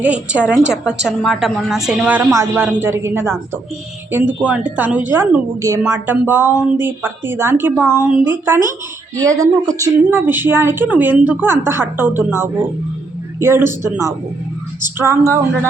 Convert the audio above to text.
ఇచ్చారని చెప్పచ్చు అనమాట మొన్న శనివారం ఆదివారం జరిగిన దాంతో. ఎందుకు అంటే తనూజ నువ్వు గేమ్ ఆడటం బాగుంది, ప్రతి దానికి బాగుంది, కానీ ఏదన్నా ఒక చిన్న విషయానికి నువ్వు ఎందుకు అంత హర్ట్ అవుతున్నావు, ఏడుస్తున్నావు? స్ట్రాంగ్గా ఉండడానికి.